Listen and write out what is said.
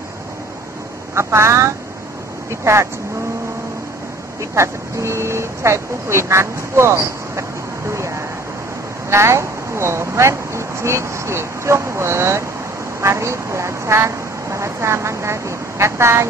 Apa? Tidak jenuh, tidak sedih, 才不会难过 seperti itu ya. 来，我们一起学中文。Mari belajar bahasa Mandarin. Kata.